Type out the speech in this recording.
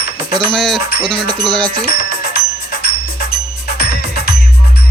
প্রথমে এটা তুলে দেখাচ্ছি।